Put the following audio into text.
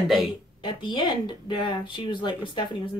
At the end, she was like, Stephanie was in.